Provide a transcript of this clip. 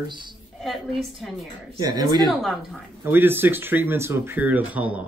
At least 10 years. Yeah, and it's been a long time. And we did 6 treatments over a period of how long?